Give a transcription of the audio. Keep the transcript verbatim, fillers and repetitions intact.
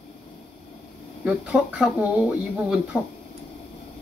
요 턱하고 이 부분 턱.